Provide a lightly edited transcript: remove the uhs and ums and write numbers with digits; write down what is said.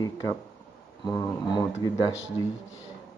K ap montre dash li.